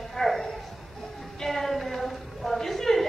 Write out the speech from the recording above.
Heritage. And well, history.